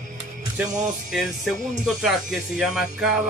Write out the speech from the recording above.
Escuchemos el segundo track que se llama Cada.